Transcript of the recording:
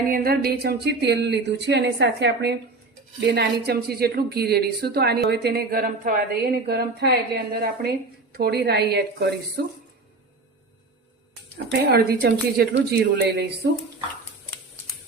આની અંદર 2 ચમચી તેલ લીધું છે અને સાથે આપણે 2 નાની ચમચી જેટલું ઘી રેડીશું. તો આની હવે તેને ગરમ થવા દઈએ અને ગરમ થાય એટલે અંદર આપણે થોડી રાઈ એડ કરીશું. આપણે અડધી ચમચી જેટલું જીરું લઈ લઈશું.